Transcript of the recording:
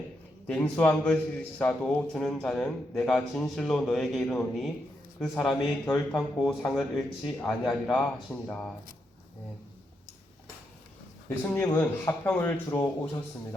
냉수 한 그릇이라도 주는 자는 내가 진실로 너에게 이르노니 그 사람이 결단코 상을 잃지 아니하리라 하시니라. 네. 예수님은 화평을 주러 오셨습니다.